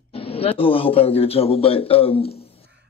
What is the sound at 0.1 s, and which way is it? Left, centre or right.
A man's voice, left.